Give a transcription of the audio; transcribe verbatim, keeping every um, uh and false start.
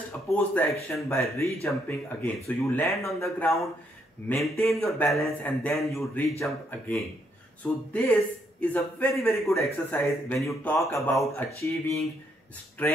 Oppose the action by re-jumping again. So you land on the ground, maintain your balance, and then you re-jump again. So this is a very, very good exercise when you talk about achieving strength.